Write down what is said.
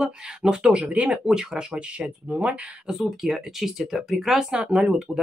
Но в то же время очень хорошо очищает зубную эмаль. Зубки чистит прекрасно, налет